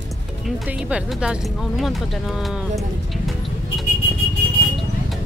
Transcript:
त्यही भएर त दार्जिलिङ आउनु मन पर्दैन।